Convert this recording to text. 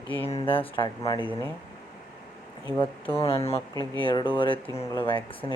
ಬೆಳಗ್ಗೆಯಿಂದ ಸ್ಟಾರ್ಟ್ ಮಾಡಿದ್ದೀನಿ. ಇವತ್ತು ನನ್ನ ಮಕ್ಕಳಿಗೆ 2.5 ತಿಂಗಳು ವ್ಯಾಕ್ಸಿನೇಷನ್.